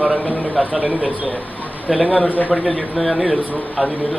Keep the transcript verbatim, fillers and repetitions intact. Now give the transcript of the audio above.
వరంగల్ నుండి కష్టాలన్నీ తెలుసు. తెలంగాణ వచ్చినప్పటికీ చెప్పినా కానీ తెలుసు అది.